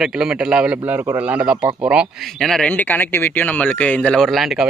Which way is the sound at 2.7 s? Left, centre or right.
Left.